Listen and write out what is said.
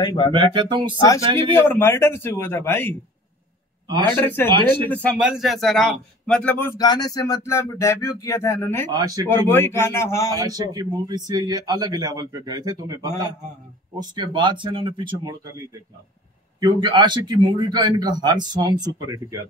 मैं कहता हूँ उससे आशिकी भी और मर्डर से हुआ था भाई, मर्डर से दिल संभल जा जरा, मतलब उस गाने से मतलब डेब्यू किया था इन्होंने, और वही गाना। हाँ, आशिकी मूवी से ये अलग लेवल पे गए थे, तुम्हें पता। हाँ। उसके बाद से इन्होंने पीछे मुड़कर नहीं देखा, क्योंकि आशिकी मूवी का इनका हर song super hit गया।